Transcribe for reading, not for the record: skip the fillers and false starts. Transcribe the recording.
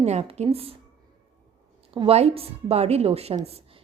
Napkins, wipes, body lotions.